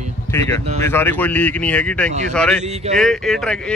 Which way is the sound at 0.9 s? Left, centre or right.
Centre.